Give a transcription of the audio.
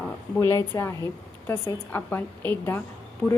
बोलायचं आहे. तसेच आपण एकदा पुरुष.